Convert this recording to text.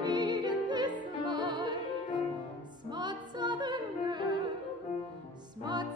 Need in this life. Smart Southern girl, smart.